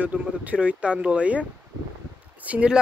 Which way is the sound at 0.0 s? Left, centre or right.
Right.